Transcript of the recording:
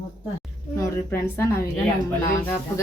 ನೋಡ್ರಿ ಫ್ರೆಂಡ್ಸ, ನಾವೀಗ ನಮ್ಮ ನಾಗಪ್ಪಗ.